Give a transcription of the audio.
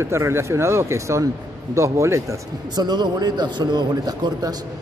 Está relacionado que son dos boletas. Solo dos boletas, solo dos boletas cortas.